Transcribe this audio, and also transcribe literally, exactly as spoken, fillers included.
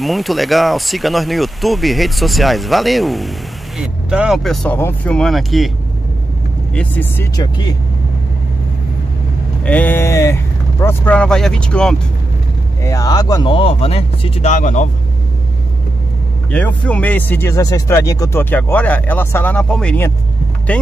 Muito legal, siga nós no YouTube, redes sociais. Valeu! Então, pessoal, vamos filmando aqui. Esse sítio aqui é próximo para Paranavaí, a vinte quilômetros. É a Água Nova, né? Sítio da Água Nova. E aí eu filmei esses dias essa estradinha que eu tô aqui agora, ela sai lá na Palmeirinha. Tem